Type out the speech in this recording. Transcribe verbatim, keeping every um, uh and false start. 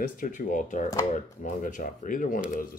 Mister Two Altar or a Manga Chopper. Either one of those.